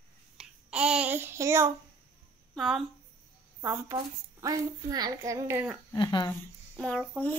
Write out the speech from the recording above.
Hello mom, pom pom ಮಾಡ್ಕೊಂಡ್ರು. ಮಾಡ್ಕೊಂಡು.